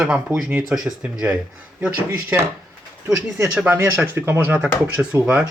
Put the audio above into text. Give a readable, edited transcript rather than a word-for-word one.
Wam później, co się z tym dzieje. I oczywiście tu już nic nie trzeba mieszać, tylko można tak poprzesuwać.